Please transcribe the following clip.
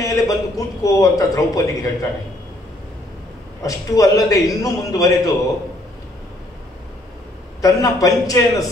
ಮೇಲೆ ಬಂದು ಕೂತ್ಕೋ ಅಂತ ದ್ರೌಪದಿಗೆ ಹೇಳ್ತಾನೆ. ಅಷ್ಟು ಅಲ್ಲದೆ ಇನ್ನೂ ಮುಂದುವರೆದು ತನ್ನ ಪಂಚೆಯನ್ನು.